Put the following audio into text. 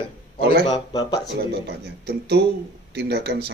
Oleh bapak sendiri. Oleh bapaknya. Tentu tindakan.